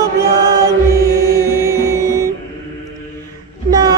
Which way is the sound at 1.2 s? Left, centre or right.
Centre.